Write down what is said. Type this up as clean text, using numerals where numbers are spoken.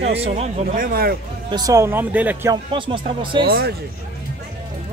É o seu nome? Vamos lá. Meu nome é Marco. Pessoal, o nome dele aqui é... Posso mostrar pra vocês? Pode.